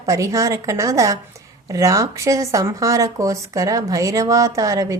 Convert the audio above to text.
ಪರಿಹಾರಕನಾದ ರಾಕ್ಷಸ ಸಂಹಾರಕ್ಕೋಸ್ಕರ ಭೈರವಾವತಾರವೆತ್ತಿ.